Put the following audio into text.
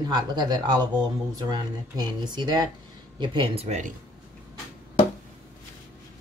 Hot. Look how that olive oil moves around in that pan. You see that? Your pan's ready.